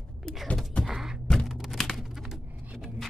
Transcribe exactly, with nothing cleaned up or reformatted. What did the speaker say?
Because, yeah. And